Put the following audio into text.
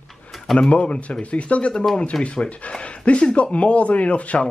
And a momentary. So you still get the momentary switch. This has got more than enough channels.